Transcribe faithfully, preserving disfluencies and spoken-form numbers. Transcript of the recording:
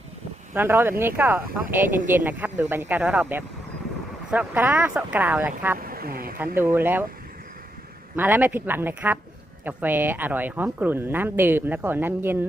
ร้อนๆแบบนี้ก็ห้องแอร์เย็นๆนะครับ ดูบรรยากาศรอบๆแบบ สกราสกราวนะครับแหมท่านดูแล้ว มาแล้วไม่ผิดหวังนะครับ กาแฟอร่อยหอมกรุ่นน้ำดื่มแล้วก็น้ำเย็น